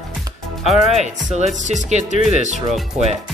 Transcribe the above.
All right, so let's just get through this real quick.